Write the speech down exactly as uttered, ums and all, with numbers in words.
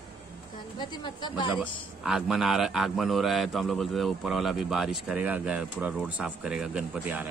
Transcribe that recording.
गणपति मतलब मतलब बारिश। आगमन आ रहा आगमन हो रहा है तो हम लोग बोलते थे ऊपर वाला भी बारिश करेगा, पूरा रोड साफ करेगा, गणपति आ रहा है।